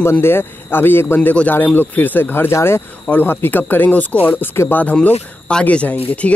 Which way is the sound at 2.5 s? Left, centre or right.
Left.